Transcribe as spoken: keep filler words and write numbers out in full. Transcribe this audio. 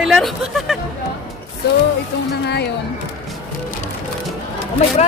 Laro. So, ito na nga yun. Oh my.